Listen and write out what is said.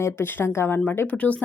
నేర్పించడం కావన్నమాట. ఇప్పుడు చూస్తున్నారు.